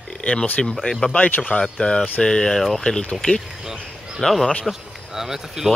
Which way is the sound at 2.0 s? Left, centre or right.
Left.